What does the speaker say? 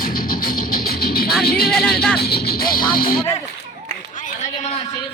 Sir, మీరు వెళ్ళండి sir. అలాగే మన.